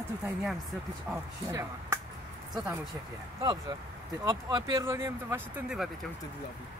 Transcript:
Tutaj miałem zrobić, o, siema. Siema. Co tam u siebie? Dobrze. Opierdoliłem to właśnie ten dywan jakiemuś debilowi.